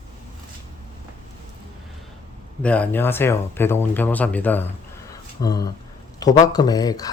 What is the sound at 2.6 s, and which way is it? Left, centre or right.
Speech, centre.